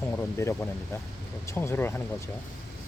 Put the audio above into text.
통으로 내려보냅니다. 청소를 하는 거죠.